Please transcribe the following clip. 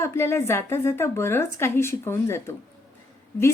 आपल्याला जाता जाता बरंच काही शिकवून जातो.